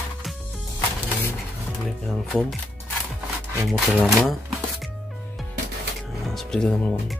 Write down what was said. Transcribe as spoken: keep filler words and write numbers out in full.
Ini, ini panel foam yang model lama. Nah, seperti itu teman-teman.